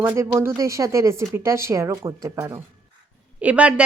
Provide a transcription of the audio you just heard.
তোমাদের বন্ধুদের সাথে রেসিপিটা শেয়ারও করতে পারো। এবার।